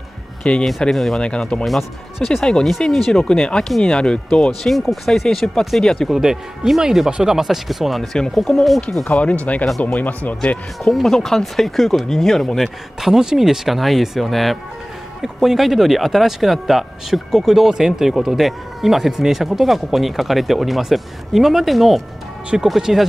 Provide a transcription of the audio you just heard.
軽減されるのではないかなと思います。そして最後、2026年秋になると新国際線出発エリアということで、今いる場所がまさしくそうなんですけども、ここも大きく変わるんじゃないかなと思いますので、今後の関西空港のリニューアルもね、楽しみでしかないですよね。でここに書いてる通り、新しくなった出国動線ということで、今説明したことがここに書かれております。今までの出国審査